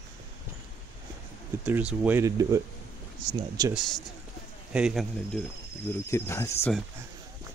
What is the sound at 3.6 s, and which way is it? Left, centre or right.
Speech, centre.